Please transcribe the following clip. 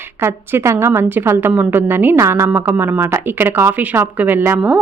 ఖచ్చితంగా మంచి ఫలితం ఉంటుందని నా నమ్మకం అనమాట. ఇక్కడ కాఫీ షాప్కి వెళ్ళాము.